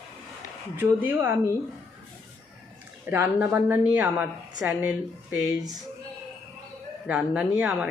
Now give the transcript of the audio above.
যদিও আমি রান্নাবান্না নিয়ে আমার চ্যানেল, পেজ, রান্না নিয়ে আমার।